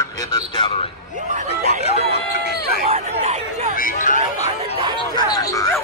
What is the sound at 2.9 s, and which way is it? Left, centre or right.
Speech, right.